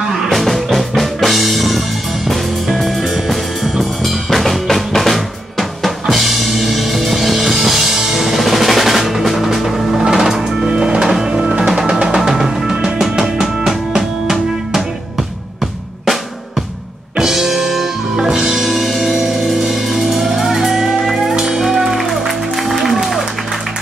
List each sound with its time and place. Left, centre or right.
0.0 s music: centre
0.3 s music: centre
10.7 s music: centre
12.2 s drum: centre
17.2 s music: centre